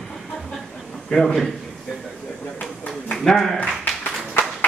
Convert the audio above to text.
Creo que nada.